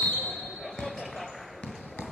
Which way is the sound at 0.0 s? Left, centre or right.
Left.